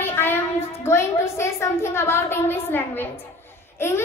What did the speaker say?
I am going to say something about English language. English.